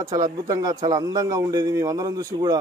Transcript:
చాలా అద్భుతంగా చాలా అందంగా ఉండేది. మేమందరం చూసి కూడా.